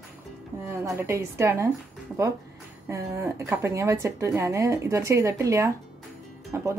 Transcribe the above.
നല്ല ടേസ്റ്റാണ്. അപ്പോൾ കപ്പങ്ങ വെച്ചിട്ട് ഞാൻ ഇതുവരെ ചെയ്തിട്ടില്ല. അപ്പോൾ.